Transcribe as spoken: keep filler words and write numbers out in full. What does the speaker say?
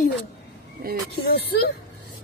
Evet. Kilosu.